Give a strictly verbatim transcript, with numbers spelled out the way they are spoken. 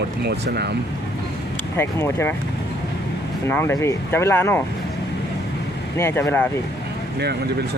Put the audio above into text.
ดโหมดสนาม Track mode ใช่ไหมสนามเลยพี่จับเวลาเนาะเนี่ยจับเวลาพี่ เนี่ยมันจะเป็นส